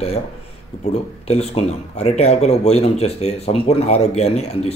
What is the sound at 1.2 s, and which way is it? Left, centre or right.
Speech, left.